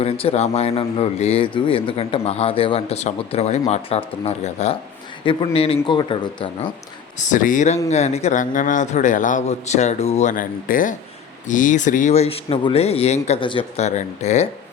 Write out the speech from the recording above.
గురించి రామాయణంలో లేదు, ఎందుకంటే మహాదేవ అంటే సముద్రం అని మాట్లాడుతున్నారు కదా. ఇప్పుడు నేను ఇంకొకటి అడుగుతాను, శ్రీరంగానికి రంగనాథుడు ఎలా వచ్చాడు అని అంటే ఈ శ్రీ వైష్ణవులే ఏం కథ చెప్తారంటే,